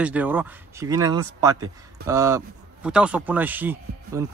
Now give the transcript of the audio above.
De euro și vine în spate. Puteau să o pună și în